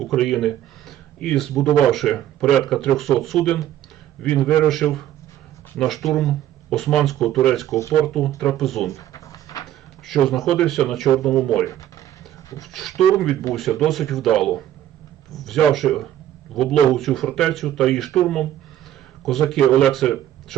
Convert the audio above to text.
України і, збудувавши порядка 300 суден, він вирушив на штурм османського турецького порту Трапезунд, що знаходився на Чорному морі. Штурм відбувся досить вдало. Взявши в облогу цю фортецю та її штурмом, козаки Олекси.